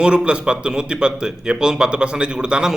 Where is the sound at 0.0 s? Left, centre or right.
Centre.